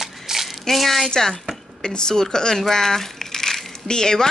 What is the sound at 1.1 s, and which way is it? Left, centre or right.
A woman's voice, centre.